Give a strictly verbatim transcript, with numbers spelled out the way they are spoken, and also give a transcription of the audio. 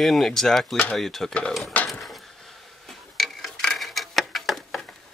In exactly how you took it out.